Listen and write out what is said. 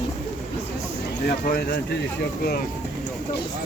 Ja pamiętam kiedyś jak byłem.